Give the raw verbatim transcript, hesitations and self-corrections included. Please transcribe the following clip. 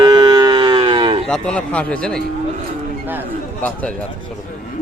দাঁত না ফাঁস হয়েছে নাকি? বাচ্চা, আচ্ছা, ছোটো।